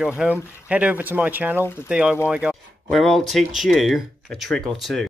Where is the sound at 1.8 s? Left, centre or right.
Centre.